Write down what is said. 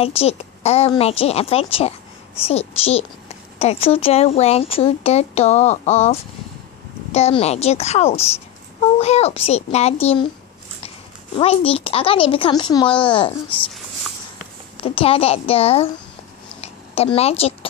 A magic adventure, said Chip. The children went to the door of the magic house. "Oh, help," said Nadim. How come they become smaller? To tell that the magic.